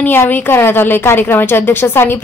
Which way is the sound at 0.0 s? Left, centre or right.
Left.